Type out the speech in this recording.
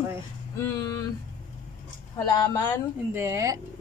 Halaman. Hindi.